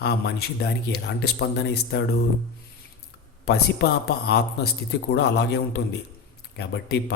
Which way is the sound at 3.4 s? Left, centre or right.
Left.